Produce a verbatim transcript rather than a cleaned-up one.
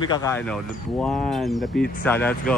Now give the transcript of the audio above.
Kakain, oh. One, the pizza. Let's go.